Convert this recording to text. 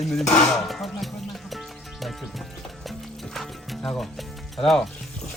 નાખો. હલાવો.